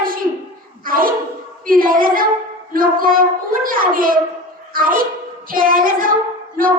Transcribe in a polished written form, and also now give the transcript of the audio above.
आई, फिरायला जाऊ? नको, ऊन लागेल. आई, खेळायला जाऊ? नको.